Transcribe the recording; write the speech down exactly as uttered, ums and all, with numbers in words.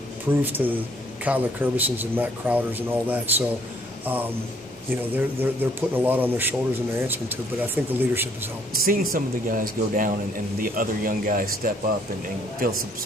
Prove to Kyler Kerbisons and Matt Crowders and all that. So, um, you know, they're, they're, they're putting a lot on their shoulders and they're answering to it, but I think the leadership has helped. Seeing some of the guys go down and, and the other young guys step up and, and fill some